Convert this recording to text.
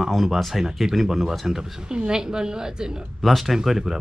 आउनु भएको छैन, केही पनि भन्नुभएको छैन तपाईँसँग? नै, भन्नुभएको छैन। लास्ट टाइम कहिले कुरा?